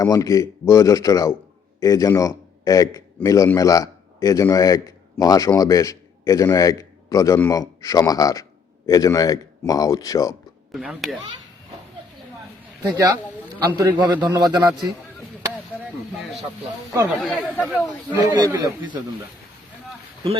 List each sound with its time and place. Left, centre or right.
0.0 s a man's voice: centre
10.7 s speech: centre
12.9 s a man's voice: centre
17.2 s speech: centre
18.1 s a man's voice: centre